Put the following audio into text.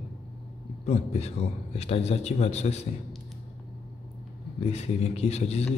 E pronto, pessoal, já está desativada sua senha. Você vem aqui, só desligar.